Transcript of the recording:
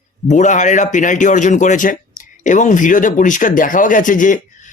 বোরা হারেরা penalty অর্জন করেছে এবং ভিডিওতে পরিষ্কার দেখাও গেছে যে